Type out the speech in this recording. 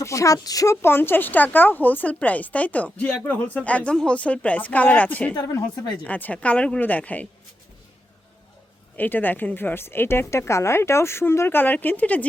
750 টাকা wholesale price, তাই তো? জি, একবারে হোলসেল। একদম wholesale price. Colour আছে। নিতে পারবেন হোলসেল প্রাইসে। আচ্ছা, কালারগুলো দেখাই। এটা দেখেন ভিউয়ার্স, এটা একটা কালার, এটাও সুন্দর কালার কিন্তু এটা।